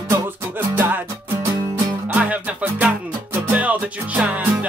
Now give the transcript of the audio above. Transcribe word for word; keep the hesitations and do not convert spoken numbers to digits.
Those who have died. I have not forgotten the bell that you chimed.